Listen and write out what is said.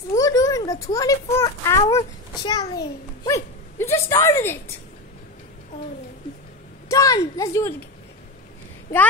We're doing the 24-hour challenge. Wait, you just started it. Oh, yeah. Done. Let's do it again. Guys.